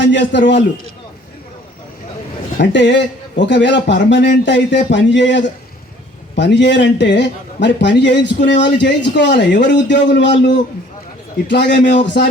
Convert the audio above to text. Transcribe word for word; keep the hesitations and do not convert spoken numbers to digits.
పనిచేస్తారు వాళ్ళు. అంటే ఒకవేళ పర్మనెంట్ అయితే పని చేయ పని చేయరంటే మరి పని చేయించుకునే వాళ్ళు చేయించుకోవాలి. ఎవరి ఉద్యోగులు వాళ్ళు? ఇట్లాగే మేము ఒకసారి.